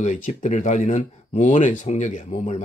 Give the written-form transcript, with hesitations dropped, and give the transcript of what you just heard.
집들을 달리는 무언의 속력에 몸을.